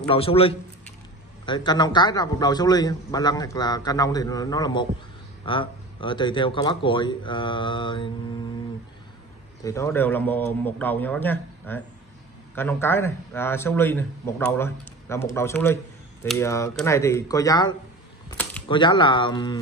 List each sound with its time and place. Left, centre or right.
0.1 s a man's voice: centre
9.6 s a man's voice: centre